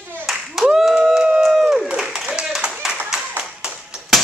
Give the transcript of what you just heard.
Woo!